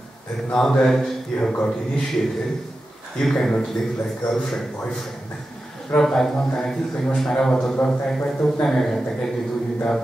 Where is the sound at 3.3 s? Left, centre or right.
Centre.